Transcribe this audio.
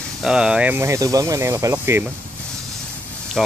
Đó là em hay tư vấn với anh em là phải lót kìm á. Còn.